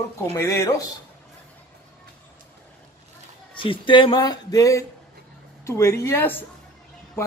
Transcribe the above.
Comederos, sistema de tuberías.